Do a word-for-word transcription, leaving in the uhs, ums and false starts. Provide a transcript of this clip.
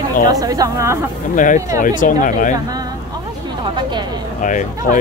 咗水浸啦。咁你喺台中係咪？我喺住台北嘅。係台。